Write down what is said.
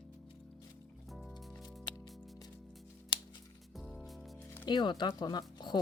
І отак вона.